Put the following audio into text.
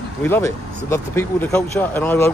We love it. Love the people, the culture, and I won't